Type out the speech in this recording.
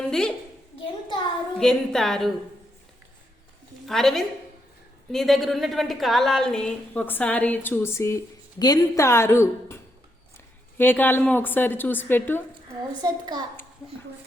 ఉంది? గెంతారు. గెంతారు. అరవింద్, నీ దగ్గర ఉన్నటువంటి కాలాల్ని ఒకసారి చూసి గెంతారు ఏ కాలమో ఒకసారి చూసి పెట్టు. భవిష్యత్.